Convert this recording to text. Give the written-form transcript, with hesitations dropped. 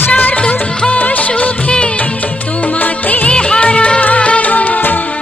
দুঃখ সুখে তোমাতে হারাবো।